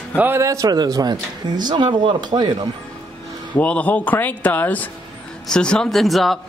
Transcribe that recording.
Oh, that's where those went. These don't have a lot of play in them. Well, the whole crank does. So something's up.